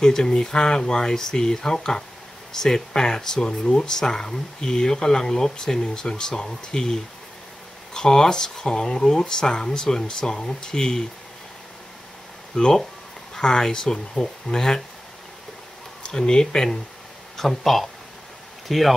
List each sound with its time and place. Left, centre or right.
0.0 s speech: centre
12.5 s speech: centre
16.0 s speech: centre
17.4 s speech: centre